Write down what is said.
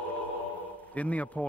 In the Apollo